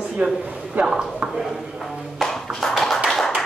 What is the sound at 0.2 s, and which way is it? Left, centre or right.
Speech, right.